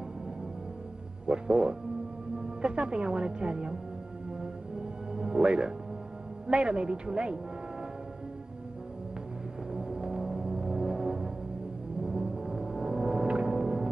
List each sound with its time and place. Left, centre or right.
1.2 s a woman's voice: right
5.1 s music: centre
6.4 s a woman's voice: right
9.7 s music: centre
12.0 s foghorn: centre